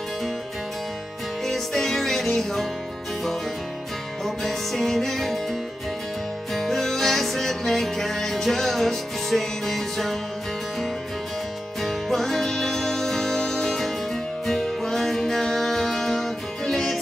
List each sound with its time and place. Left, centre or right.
1.4 s music: centre
4.2 s music: centre
11.8 s music: centre